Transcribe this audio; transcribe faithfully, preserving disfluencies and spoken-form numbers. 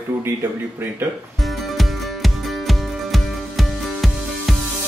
two D W printer.